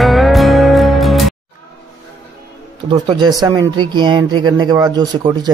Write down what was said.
तो दोस्तों जैसे हम एंट्री किए हैं, एंट्री करने के बाद जो सिक्योरिटी।